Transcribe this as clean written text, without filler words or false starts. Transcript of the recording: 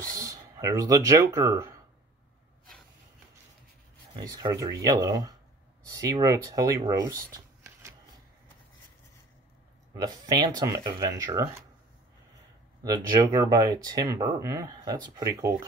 There's the Joker. These cards are yellow. C. Rotelli Roast. The Phantom Avenger. The Joker by Tim Burton. That's a pretty cool